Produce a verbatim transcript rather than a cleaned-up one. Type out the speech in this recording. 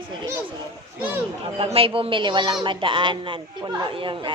Sige, sige. Oh, pag may bumili, walang madaanan. Puno yung